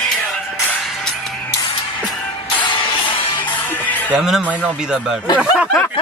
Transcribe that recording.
Eminem might not be that bad.